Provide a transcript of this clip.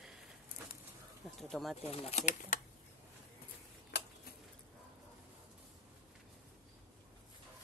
Nuestro tomate en maceta.